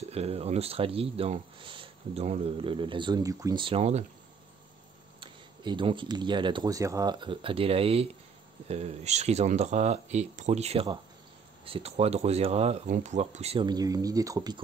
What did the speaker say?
En Australie, dans la zone du Queensland. Et donc il y a la Drosera adelae, Schizandra et Prolifera. Ces trois Drosera vont pouvoir pousser en milieu humide et tropicaux.